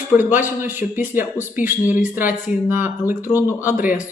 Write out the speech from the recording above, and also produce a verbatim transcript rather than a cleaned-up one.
Передбачено, що після успішної реєстрації на електронну адресу.